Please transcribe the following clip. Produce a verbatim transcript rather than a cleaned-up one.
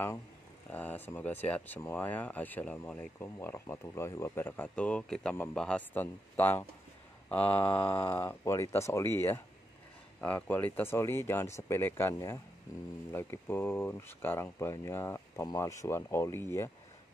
Uh, semoga sehat semuanya. Assalamualaikum warahmatullahi wabarakatuh. Kita membahas tentang uh, kualitas oli ya. Uh, kualitas oli jangan disepelekan ya. Hmm, lagipun sekarang banyak pemalsuan oli ya.